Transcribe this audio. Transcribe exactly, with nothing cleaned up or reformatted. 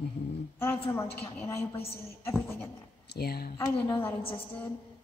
And I'm from Orange County, and I have basically everything in there. Yeah. I didn't know that existed.